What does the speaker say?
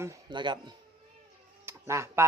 นะครับ นะปลา